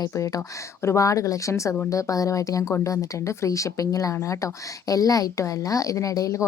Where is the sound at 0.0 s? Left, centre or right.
Left.